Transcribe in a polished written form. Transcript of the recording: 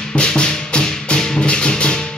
(no speech)